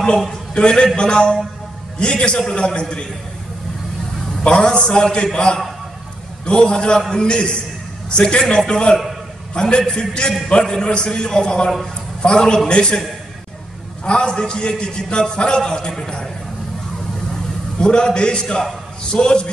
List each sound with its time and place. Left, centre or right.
0.6 s a man's voice: left
4.5 s a man's voice: left
14.0 s a man's voice: left
17.7 s a man's voice: left